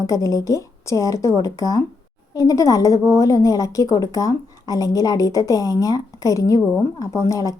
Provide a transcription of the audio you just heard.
നമുക്കതിലേക്ക് ചേർത്ത് കൊടുക്കാം. എന്നിട്ട് നല്ലതുപോലെ ഒന്ന് ഇളക്കി കൊടുക്കാം. അല്ലെങ്കിൽ അടിയത്തെ തേങ്ങ കരിഞ്ഞു പോവും. അപ്പോൾ ഒന്ന് ഇളക്കി.